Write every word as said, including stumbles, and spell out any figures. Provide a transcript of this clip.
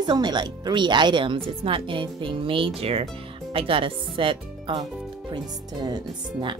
It's only like three items. It's not anything major. I got a set of Princeton Snap.